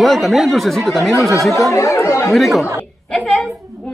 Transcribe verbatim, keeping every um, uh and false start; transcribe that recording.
Igual, también dulcecito, también dulcecito. Muy rico. Este es.